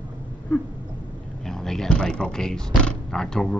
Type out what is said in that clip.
You know, they got like, okay, October.